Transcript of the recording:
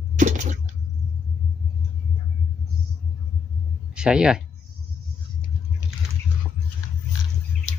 Sấy rồi.